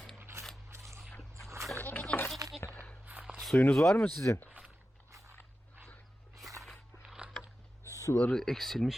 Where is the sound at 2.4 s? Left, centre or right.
Right.